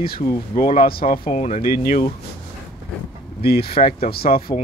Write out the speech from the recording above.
Who rolled out cell phone and they knew the effect of cell phone.